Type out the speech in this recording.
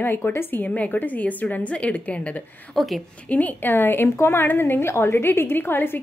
ആയിക്കോട്ടെ, CMA ആയിക്കോട്ടെ, CA students എടുക്കേണ്ടത്. ഓക്കെ, ഇനി MCom ആണെന്നുണ്ടെങ്കിൽ ഓൾറെഡി ഡിഗ്രി.